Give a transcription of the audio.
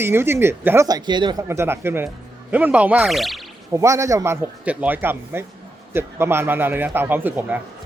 4 นิ้วจริงดิเดี๋ยวถ้าใส่เคสมันจะหนักขึ้นไหมเนี่ยเฮ้ยมันเบามากเลยอะผมว่าน่าจะประมาณ6-700 กรัมไม่เจ็ดประมาณนั้นเลยนะตามความรู้สึกผมนะ